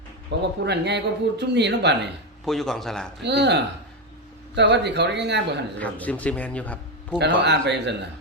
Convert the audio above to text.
เพราะว่าผู้นั้นใหญ่กว่าผู้ซุมนี้เนาะบัดนี้ ผู้อยู่กองสลาก เออแต่ว่าที่เขาได้ง่ายๆบ่หั่น ครับซิมแมนอยู่ครับผู้ การเฮาอ่านไปจังซั่นน่ะ